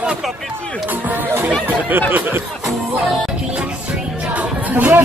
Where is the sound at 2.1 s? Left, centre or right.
Right.